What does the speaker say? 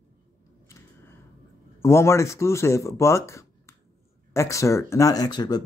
Walmart exclusive buck excerpt, not excerpt, but